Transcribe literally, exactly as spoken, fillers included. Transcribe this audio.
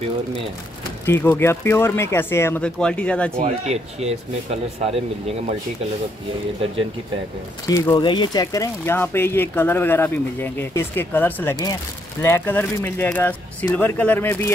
Pure में है। ठीक हो गया। प्योर में कैसे है, मतलब क्वालिटी ज़्यादा अच्छी है? क्वालिटी अच्छी है, इसमें कलर सारे मिल जाएंगे, मल्टी कलर होती है, ये दर्जन की पैक है। ठीक हो गया। ये चेक करें, यहाँ पे ये कलर वगैरह भी मिल जाएंगे, इसके कलर्स लगे हैं, ब्लैक कलर भी मिल जाएगा, सिल्वर कलर में भी।